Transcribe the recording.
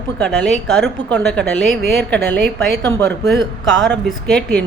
கடலை, கருப்பு கொண்டக்கடலை, வேர்க்கடலை, பயத்தம்பருப்பு, கார பிஸ்கெட்.